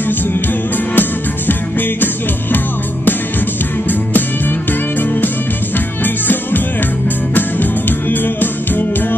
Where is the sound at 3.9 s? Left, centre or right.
Left.